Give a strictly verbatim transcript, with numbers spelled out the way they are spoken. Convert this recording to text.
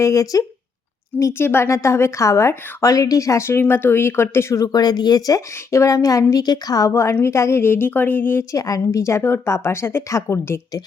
গেছি। নিচে বানাতে হবে খাবার, অলরেডি শাশুড়ি মা তৈরি করতে শুরু করে দিয়েছে। এবার আমি আনভিকে খাওয়াবো। আনভিকে আগে রেডি করিয়ে দিয়েছি, আনভি যাবে ওর পাপার সাথে ঠাকুর দেখতে।